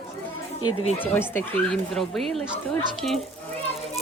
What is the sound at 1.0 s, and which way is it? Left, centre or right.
Speech, centre.